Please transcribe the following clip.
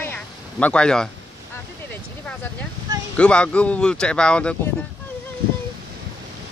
Đang quay rồi. À, thế thì để chị đi vào giật nhé. Cứ vào, cứ chạy vào thôi.